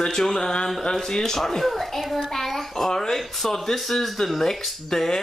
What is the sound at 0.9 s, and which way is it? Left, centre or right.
Speech, centre.